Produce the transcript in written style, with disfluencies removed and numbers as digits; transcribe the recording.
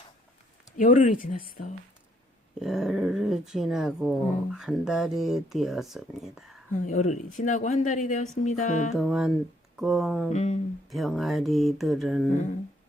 열흘이 지났어. 열흘이 지나고 한 달이 되었습니다. 열흘이 지나고 한 달이 되었습니다. 그동안 꽁 병아리들은